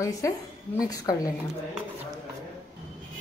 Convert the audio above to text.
और इसे मिक्स कर लेंगे।